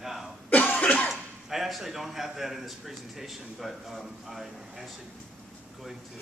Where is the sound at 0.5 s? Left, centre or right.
Left.